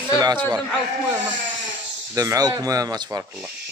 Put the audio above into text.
سلعه تبارك الله، دمعه وكمامه تبارك الله.